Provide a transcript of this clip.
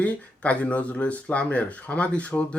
কাজী নজরুল ইসলামের সমাধিসৌধ।